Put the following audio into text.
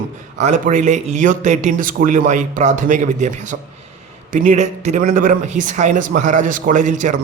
ആലപ്പുഴയിലെ ലിയോ 13 സ്കൂളിലുമായി പ്രാഥമിക വിദ്യാഭ്യാസം. പിന്നീട് തിരുവനന്തപുരം his highness Maharajas കോളേജിൽ ചേർന്ന.